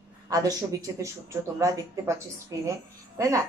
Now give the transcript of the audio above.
আদর্শ বিচ্ছেদের সূত্র তোমরা দেখতে পাচ্ছ স্ক্রিনে, তাই না?